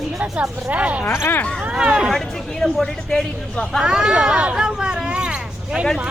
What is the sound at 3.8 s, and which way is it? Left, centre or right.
Speech, centre.